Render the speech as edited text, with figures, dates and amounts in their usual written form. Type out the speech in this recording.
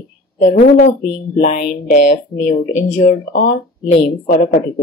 The role of being blind, deaf, mute, injured or lame for a particular.